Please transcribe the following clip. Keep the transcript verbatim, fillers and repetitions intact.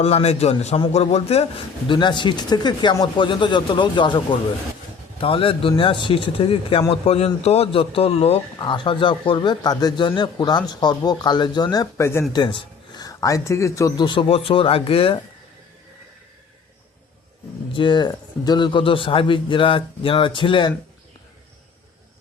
কল্যাণের জন্য। সমগ্র বলতে দুনিয়ার সৃষ্টি থেকে কিয়ামত পর্যন্ত যত লোক যাওয়া আসা করবে। তাহলে দুনিয়ার সৃষ্টি থেকে কিয়ামত পর্যন্ত যত লোক আসা যাওয়া করবে, তাদের জন্য কোরআন সর্বকালের জন্য প্রেজেন্ট টেন্স। আজ থেকে চোদ্দোশো বছর আগে যে জলিল কদর সাহেবী যারা যেনারা ছিলেন।